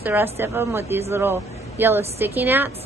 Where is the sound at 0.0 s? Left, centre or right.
Centre.